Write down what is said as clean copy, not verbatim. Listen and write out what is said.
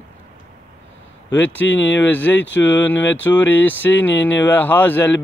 Ve tini ve zeytun ve turi sinin ve hazel.